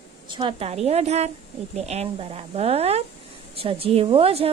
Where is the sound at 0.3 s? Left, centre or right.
Centre.